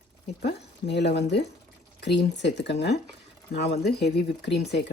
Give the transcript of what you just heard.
இப்போ மேலே வந்து க்ரீம் சேர்த்துக்கோங்க. நான் வந்து heavy whip cream சேர்க்குறேன்.